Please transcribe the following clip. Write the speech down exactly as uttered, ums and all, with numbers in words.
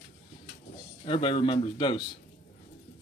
Everybody remembers Dose.